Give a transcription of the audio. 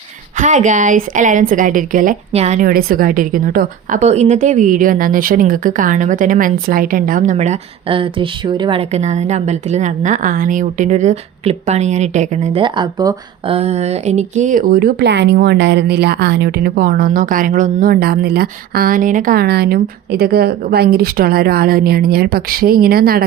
Hi guys, എല്ലാവരും സുഖമായിട്ടിരിക്കുമല്ലേ? ഞാനും ഇവിടെ സുഖമായിട്ടിരിക്കുന്നു കേട്ടോ. അപ്പോൾ ഇന്നത്തെ വീഡിയോ എന്താണെന്ന് വെച്ചാൽ നിങ്ങൾക്ക് കാണുമ്പോൾ തന്നെ മനസ്സിലായിട്ടുണ്ടാവും, നമ്മുടെ തൃശ്ശൂർ വടക്കുന്നാഥന്റെ അമ്പലത്തിൽ നടന്ന ആനയൂട്ടിന്റെ ഒരു ക്ലിപ്പാണ് ഞാൻ ഇട്ടേക്കുന്നത്. അപ്പോൾ എനിക്ക് ഒരു പ്ലാനിങ്ങും ഉണ്ടായിരുന്നില്ല, ആനയൂട്ടിന് പോകണമെന്നോ കാര്യങ്ങളൊന്നും ഉണ്ടായിരുന്നില്ല. ആനേനെ കാണാനും ഇതൊക്കെ ഭയങ്കര ഇഷ്ടമുള്ള ഒരാൾ തന്നെയാണ് ഞാൻ. പക്ഷേ ഇങ്ങനെ